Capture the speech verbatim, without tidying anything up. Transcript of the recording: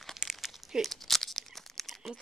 Okay.